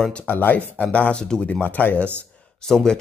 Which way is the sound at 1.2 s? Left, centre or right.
Centre.